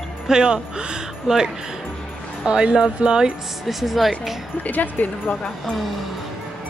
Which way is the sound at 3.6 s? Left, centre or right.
Centre.